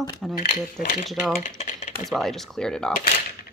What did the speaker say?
And I did the digital as well. I just cleared it off.